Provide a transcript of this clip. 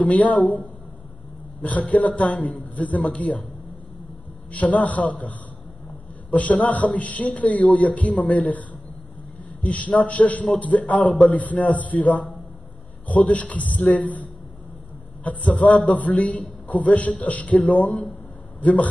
ירמיהו מחכה לטיימינג, וזה מגיע. שנה אחר כך, בשנה החמישית ליהויקים המלך, היא שנת 604 לפני הספירה, חודש כסלו, הצבא הבבלי כובש את אשקלון.